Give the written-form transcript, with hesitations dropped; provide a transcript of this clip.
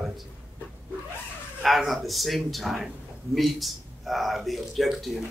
And at the same time meet the objective.